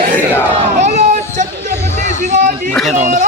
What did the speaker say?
बोलो Chhatrapati Shivaji.